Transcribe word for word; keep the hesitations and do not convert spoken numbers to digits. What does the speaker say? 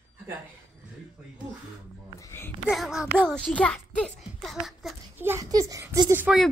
I got it. Bella, Bella, she got this. Bella, Bella, she got this. This is for your.